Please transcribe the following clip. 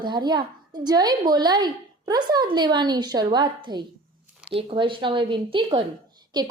પધાર્યા, જય બોલાઈ, પ્રસાદ લેવાની શરૂઆત થઈ. એક વૈષ્ણવે વિનંતી કરી કે